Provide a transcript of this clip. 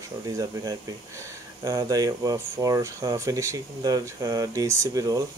Reserving IP. For finishing the DHCP role,